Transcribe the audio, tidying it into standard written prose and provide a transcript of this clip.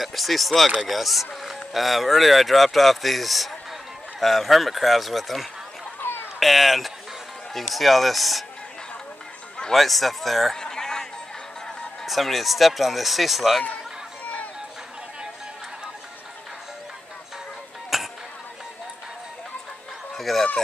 Sea slug, I guess. Earlier I dropped off these hermit crabs with them, and you can see all this white stuff there. Somebody had stepped on this sea slug. Look at that thing.